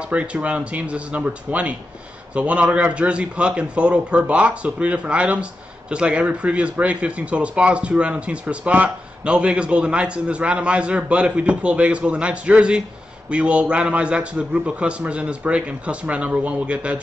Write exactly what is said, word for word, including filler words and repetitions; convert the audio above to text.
Break, two random teams. This is number twenty. So one autographed jersey, puck, and photo per box. So three different items. Just like every previous break, fifteen total spots, two random teams per spot. No Vegas Golden Knights in this randomizer, but if we do pull Vegas Golden Knights jersey, we will randomize that to the group of customers in this break, and customer at number one will get that.